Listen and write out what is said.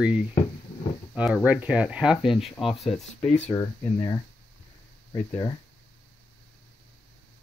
Redcat half-inch offset spacer in there, right there.